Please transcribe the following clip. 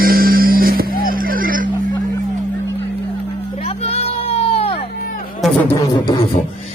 Brawo! Brawo, brawo, brawo.